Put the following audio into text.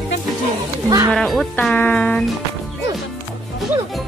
Orang hutan.